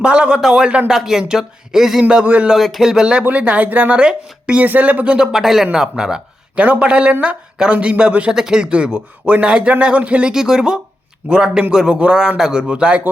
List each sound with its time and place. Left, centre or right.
0.0 s a man's voice: centre
2.2 s a man's voice: right
2.6 s a man's voice: centre; by 5.1 s right
5.1 s a man's voice: centre
6.6 s a man's voice: right
10.3 s a man's voice: centre